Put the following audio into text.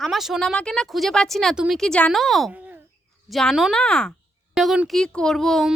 আমার সোনামাকে না খুঁজে পাচ্ছি না, তুমি কি জানো? জানো না? এখন কি করব?